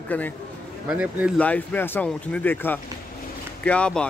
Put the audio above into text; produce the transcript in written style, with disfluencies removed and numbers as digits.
करें, मैंने अपनी लाइफ में ऐसा ऊँट नहीं देखा। क्या बात।